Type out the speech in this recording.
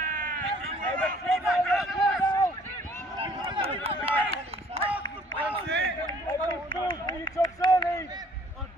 Hey, let's go now, let's go now. Hey, midfield, do your jobs early.